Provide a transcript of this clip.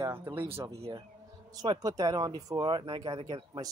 leaves over here. So I put that on before, and I got to get my